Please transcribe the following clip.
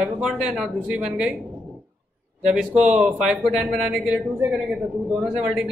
5/10 और दूसरी बन गई, जब इसको 5 को 10 बनाने के लिए 2 से करेंगे तो 2 दोनों से मल्टीप्लाई।